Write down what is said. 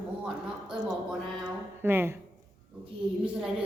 บ่ฮ้อนเนาะเอ้ยบ่หนาว แม่ โอเค มีสไลเดอ